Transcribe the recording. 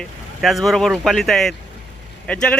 त्याचबरोबर रुपालीत आहेत. यांच्याकडे.